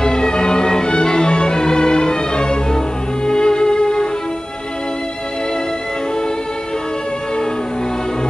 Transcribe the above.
(no speech)